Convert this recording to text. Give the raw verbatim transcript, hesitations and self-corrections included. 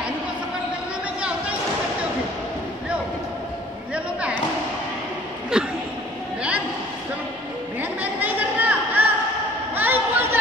बहन को सपोर्ट करने में क्या होता है, यूं करते हो फिर। लो ले लो बहन, बहन चलो, बहन बहन नहीं करना। हाँ, भाई।